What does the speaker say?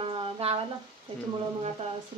गावाला, त्याच्यामुळं मग आता.